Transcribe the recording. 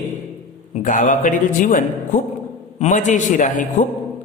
गावाकडील जीवन खूप मजेशीर आहे, खूप.